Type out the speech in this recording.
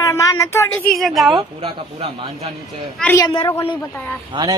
मां नथो ॾिसी सघां। पूरा का पूरा मांझा नीचे। यार ये मेरे को नहीं पता यार। हाणे।